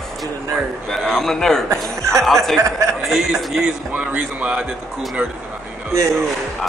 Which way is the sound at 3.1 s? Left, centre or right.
Centre.